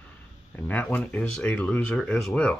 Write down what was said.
And that one is a loser as well.